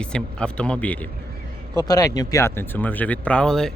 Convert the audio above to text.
8 автомобілів. Попередню п'ятницю ми вже відправили.